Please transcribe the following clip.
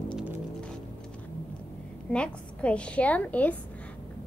Next question is,